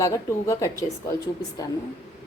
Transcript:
అలాగా టూగా కట్ చేసుకోవాలి, చూపిస్తాను.